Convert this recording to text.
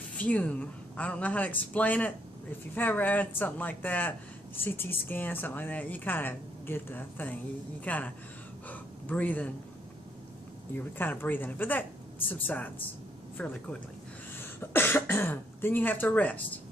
Fume. I don't know how to explain it. If you've ever had something like that, CT scan, something like that, you kind of get the thing. You kind of breathing. You're kind of breathing it, but that subsides fairly quickly. Then you have to rest.